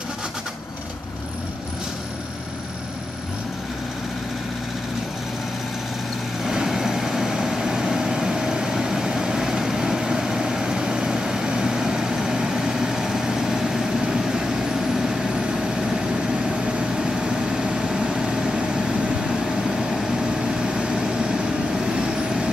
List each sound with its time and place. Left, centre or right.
6.4 s vehicle: centre
19.4 s vehicle: centre